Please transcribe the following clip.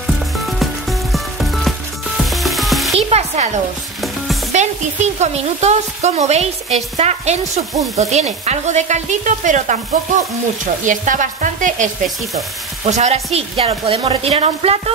Y pasados 25 minutos, como veis, está en su punto. Tiene algo de caldito, pero tampoco mucho, y está bastante espesito. Pues ahora sí, ya lo podemos retirar a un plato.